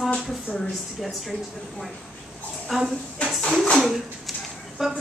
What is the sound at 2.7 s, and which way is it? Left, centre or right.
Speech, centre.